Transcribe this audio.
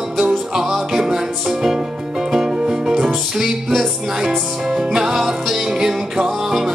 Those arguments, those sleepless nights, nothing in common.